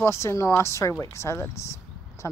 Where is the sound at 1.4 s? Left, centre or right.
Left.